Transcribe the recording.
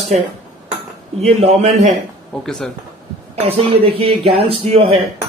है, ये लॉमैन है। Okay sir. ऐसे ही ये देखिए, ये गैंस डियो है।